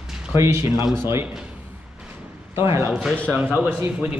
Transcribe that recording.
佢以前漏水，都係漏水。上手個師傅點？